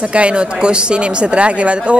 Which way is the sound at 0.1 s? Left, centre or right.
Right.